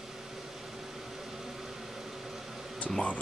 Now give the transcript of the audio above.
It's a marvelous.